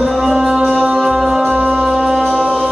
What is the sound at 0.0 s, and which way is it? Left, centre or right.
Music, centre.